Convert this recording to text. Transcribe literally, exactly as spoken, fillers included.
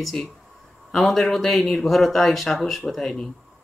আমাদের বোধহয় এই নির্ভরতা, এই সাহস বোধহয় নেই।